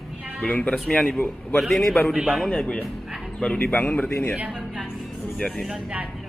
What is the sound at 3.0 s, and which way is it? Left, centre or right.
Music, centre.